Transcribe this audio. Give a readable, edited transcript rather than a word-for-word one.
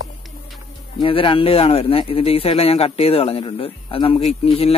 ഇനി ഇത് രണ്ട് ഇതാണ് വരുന്നത്. ഇതിന്റെ ഈ സൈഡിൽ ഞാൻ കട്ട് ചെയ്ത് കളഞ്ഞിട്ടുണ്ട്. അത് നമുക്ക് ഇഗ്നീഷനിൽ.